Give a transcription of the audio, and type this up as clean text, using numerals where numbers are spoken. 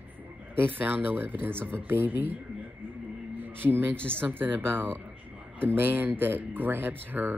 They found no evidence of a baby. She mentioned something about the man that grabbed her.